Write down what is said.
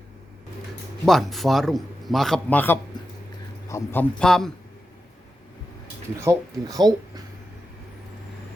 บ้านฟ้ารุ่ง มาครับ มาครับ พำพำพำ กิ๋นข้าว กิ๋นข้าว